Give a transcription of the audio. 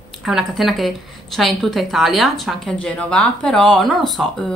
È una catena che c'è in tutta Italia, c'è anche a Genova, però non lo so,